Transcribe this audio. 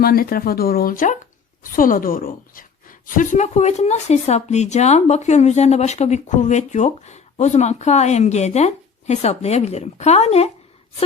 Ne tarafa doğru olacak? Sola doğru olacak. Sürtünme kuvvetini nasıl hesaplayacağım? Bakıyorum, üzerinde başka bir kuvvet yok. O zaman KMG'den hesaplayabilirim. K ne?